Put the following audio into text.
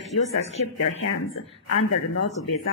Users keep their hands under the nozzle without